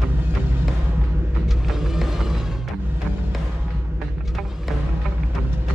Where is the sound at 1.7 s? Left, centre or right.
Centre.